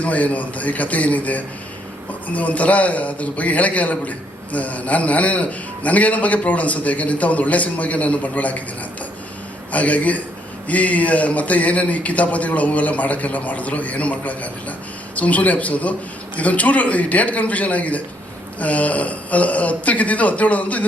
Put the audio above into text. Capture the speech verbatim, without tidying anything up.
Cinema ಏನು ಅಂತ, ಈ ಕತೆ ಏನಿದೆ, ಒಂದು ಒಂಥರ ಅದ್ರ ಬಗ್ಗೆ ಹೇಳೋಕ್ಕೆ ಆಗಲ್ಲ ಬಿಡಿ. ನಾನು ನಾನೇ ನನಗೇನೋ ಬಗ್ಗೆ ಪ್ರೌಡ್ ಅನಿಸುತ್ತೆ, ಯಾಕೆಂದ್ರೆ ಇಂಥ ಒಂದು ಒಳ್ಳೆ ಸಿನಿಮಾಗೆ ನಾನು ಬಂಡವಾಳ ಹಾಕಿದ್ದೀನಿ ಅಂತ. ಹಾಗಾಗಿ ಈ ಆ, ಮತ್ತೆ ಏನೇನು ಈ ಕಿತಾಪತಿಗಳು ಅವು ಎಲ್ಲ ಮಾಡೋಕ್ಕೆಲ್ಲ ಮಾಡಿದ್ರು, ಏನೂ ಮಾಡ್ಕೊಳಕ್ಕಾಗಲಿಲ್ಲ. ಸುಮ್ಮ ಸುಮ್ಮನೆ ಎಬ್ಸೋದು. ಇದೊಂಚೂರು ಈ ಡೇಟ್ ಕನ್ಫ್ಯೂಷನ್ ಆಗಿದೆ. ಆ, ಹತ್ತಕ್ಕಿದ್ದಿದ್ದು ಹದಿನೇಳು ಅಂತ. ಇದು.